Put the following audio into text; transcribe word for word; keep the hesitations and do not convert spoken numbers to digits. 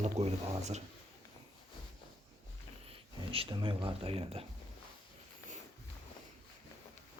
Qoyulub hazır. Yəni işləmək olar da yenə də.